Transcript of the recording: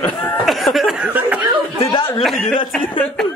Did that really do that to you?